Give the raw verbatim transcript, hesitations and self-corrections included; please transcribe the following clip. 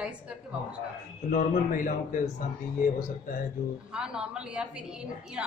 करके वापस कर। तो नॉर्मल महिलाओं के साथ भी ये हो सकता है जो? हाँ, नॉर्मल या फिर इन इन।